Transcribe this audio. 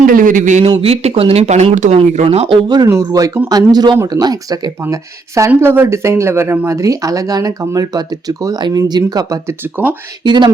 Delivery வேணும், வீட்டுக்கு வந்து பணம் கொடுத்து வாங்கிக்கிறோம்னா ஒவ்வொரு 100 ரூபாய்க்கும் 5 ரூபா மட்டும் தான் எக்ஸ்ட்ரா கேட்பாங்க. சன்ஃப்ளவர் டிசைன்ல வர்ற மாதிரி அழகான கம்மல் பார்த்துட்டு இருக்கோம். ஐ மீன் ஜிம்கா பார்த்துட்டு இருக்கோம். இது நம்ம.